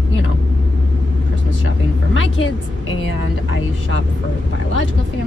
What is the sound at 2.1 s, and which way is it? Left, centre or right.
Speech, left.